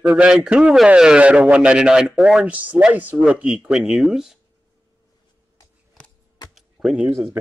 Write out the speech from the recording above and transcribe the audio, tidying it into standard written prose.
For Vancouver at a 199 Orange Slice rookie, Quinn Hughes. Quinn Hughes has